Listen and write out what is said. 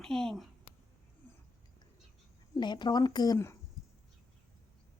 แห้ง แดดร้อนเกิน